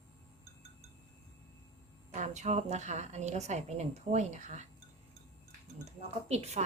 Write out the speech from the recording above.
ตามชอบนะคะ อันนี้เราใส่ไป1ถ้วยนะคะ เราก็ปิดไฟ